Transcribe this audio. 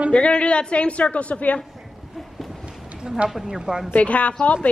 You're going to do that same circle, Sophia. Doesn't help with your buns. Big half halt, big.